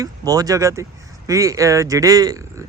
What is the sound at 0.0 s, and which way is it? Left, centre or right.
Speech, centre.